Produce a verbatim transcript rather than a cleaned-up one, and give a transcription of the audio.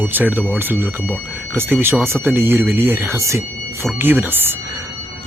Outside the വാൾസിൽ നിൽക്കുമ്പോൾ ക്രിസ്ത്യ വിശ്വാസത്തിന്റെ ഈ ഒരു വലിയ രഹസ്യം, ഫൊർഗീവ്നെസ്.